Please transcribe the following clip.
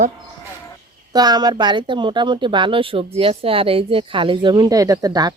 তো আমার বাড়িতে মোটামুটি ভালোই সবজি আছে। আর এই যে খালি জমিনটা, এটাতে ডাক।